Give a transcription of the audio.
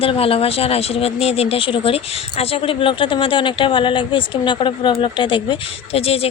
ভালোবাসা আর আশীর্বাদ নিয়ে দিনটা শুরু করি। আশা করি ব্লগটা তোমাদের অনেকটা ভালো লাগবে, স্কিপ না করে পুরো ব্লগটা দেখবে। তো যে।